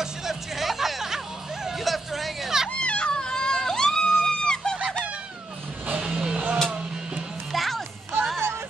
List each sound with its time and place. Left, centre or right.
0.0 s music: centre
2.7 s a sound: left; by 4.7 s centre
5.9 s music: centre
6.3 s music: right
7.5 s music: centre